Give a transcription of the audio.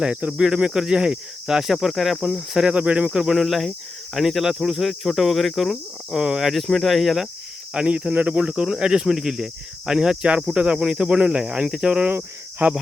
आहे. तर बेडमेकर जे आहे, तर अशा प्रकारे आपण सऱ्याचा बेडमेकर बनवलेला आहे आणि त्याला थोडंसं छोटं वगैरे करून ॲडजस्टमेंट आहे याला आणि इथं नटबोल्ट करून ॲडजस्टमेंट केली आहे आणि हा 4 फुटाचा आपण इथं बनवला आहे आणि त्याच्यावर हा.